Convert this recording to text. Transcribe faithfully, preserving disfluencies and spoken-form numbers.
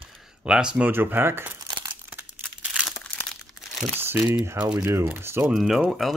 Last Mojo pack. Let's see how we do. Still no L